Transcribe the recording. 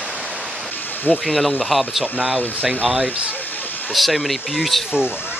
Walking along the harbour top now in St Ives, there's so many beautiful